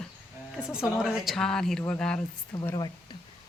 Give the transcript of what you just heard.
कसं समोर असं छान हिरवंगार असतं, बरं वाटतं.